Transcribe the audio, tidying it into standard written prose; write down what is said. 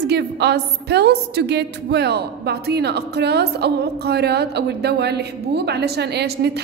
Give us pills to get well، بعطينا أقراص أو عقارات أو الدواء الحبوب علشان إيش؟.